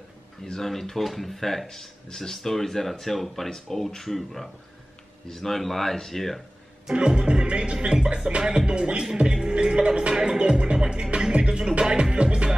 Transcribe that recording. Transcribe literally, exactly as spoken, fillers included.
He's only talking facts. It's the stories that I tell, but it's all true, bro. There's no lies here. Blow, we're doing major things, but it's a minor though. I used to pay for things, but that was time ago. And now I hit you niggas with a rider flow. It's like.